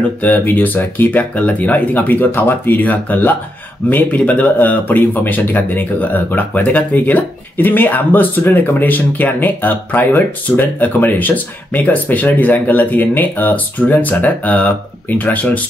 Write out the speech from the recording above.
Videos කීපයක් කරලා තියෙනවා. ඉතින් අපි හිතුවා තවත් වීඩියෝ එකක් කරලා මේ පිළිබඳව පොඩි ඉන්ෆර්මේෂන් ටිකක් දෙන එක ගොඩක් වැදගත් වෙයි කියලා. ඉතින් මේ Amber Student Accommodation කියන්නේ private student accommodations. මේක ස්පෙෂල් ඩිසයින් කරලා තියෙන්නේ ස්ටුඩන්ට්ස්ලාට, ඉන්ටර්නැෂනල්.